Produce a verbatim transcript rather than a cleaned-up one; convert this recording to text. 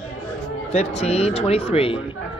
fifteen twenty-three.